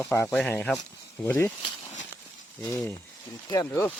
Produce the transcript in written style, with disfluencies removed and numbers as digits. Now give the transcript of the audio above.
ฝากไปให้ครับดูดิ นี่ กินแค้นเถอะ